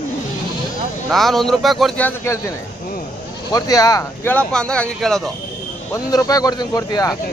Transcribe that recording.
ನಾನು 1 ರೂಪಾಯಿ ಕೊಡ್ತೀಯಾ ಅಂತ ಕೇಳ್ತೀನಿ. ಕೊಡ್ತೀಯಾ ಕೇಳಪ್ಪ ಅಂದಾಗ ಹಂಗೆ ಕೇಳೋದು. 1 ರೂಪಾಯಿ ಕೊಡ್ತೀನಿ, ಕೊಡ್ತೀಯಾ?